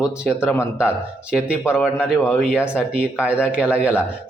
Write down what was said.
क्षेत्र म्हणतात. शेती परवडणारी व्हावी यासाठी कायदा केला गेला.